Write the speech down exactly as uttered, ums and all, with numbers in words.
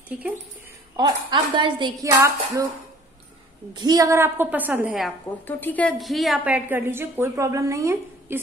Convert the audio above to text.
ठीक है। और अब गाइस देखिए, आप लोग घी अगर आपको पसंद है आपको तो ठीक है, घी आप ऐड कर लीजिए, कोई प्रॉब्लम नहीं है। इस।